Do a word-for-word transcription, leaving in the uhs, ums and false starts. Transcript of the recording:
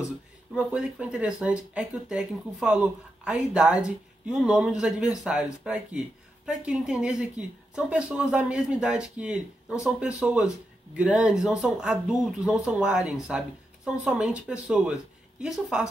E uma coisa que foi interessante é que o técnico falou a idade e o nome dos adversários. Para quê? Para que ele entendesse que são pessoas da mesma idade que ele, não são pessoas grandes, não são adultos, não são aliens, sabe? São somente pessoas. Isso faz